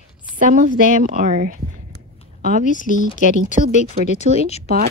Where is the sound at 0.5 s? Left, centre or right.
Right.